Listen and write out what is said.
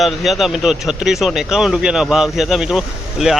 થયા હતા મિત્રો, 3651 રૂપિયાના ભાવ થયા હતા મિત્રો. એટલે.